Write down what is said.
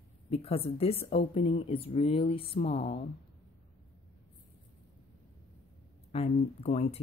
Because this opening is really small, I'm going to